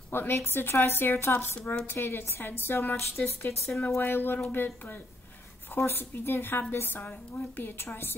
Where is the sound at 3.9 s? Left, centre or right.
Left.